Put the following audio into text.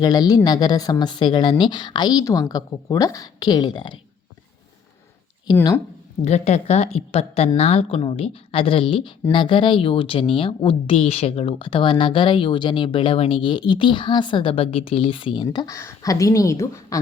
ಗಳಲ್ಲಿ ನಗರ ಸಮಸ್ಯೆಗಳನ್ನೇ 5 ಅಂಕಕ್ಕೂ ಕೂಡ ಕೇಳಿದ್ದಾರೆ. ಇನ್ನು ಘಟಕ 24 ನೋಡಿ, ಅದರಲ್ಲಿ ನಗರ ಯೋಜನೆಯ ಉದ್ದೇಶಗಳು ಅಥವಾ ನಗರ ಯೋಜನೆ ಬೆಳವಣಿಗೆಯ ಇತಿಹಾಸದ ಬಗ್ಗೆ ತಿಳಿಸಿ ಅಂತ 15.